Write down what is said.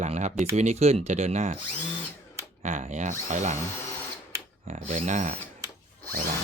หลังนะครับ ดีดสวิตช์นี้ขึ้นจะเดินหน้า เนี้ยถอยหลัง เดินหน้า ถอยหลัง